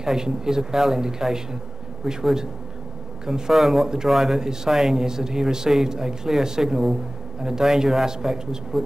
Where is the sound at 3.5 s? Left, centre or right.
Centre.